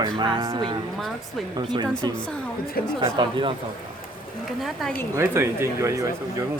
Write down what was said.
วยมาก สวยมากสวยเหมือนพี่ตอนสาวๆ แต่ตอนที่ตอนสาว มันก็หน้าตาอย่าง เฮ้ยสวยจริงๆย้อยย้อยย้อยมุม